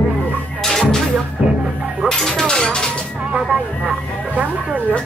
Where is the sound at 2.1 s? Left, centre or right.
Centre.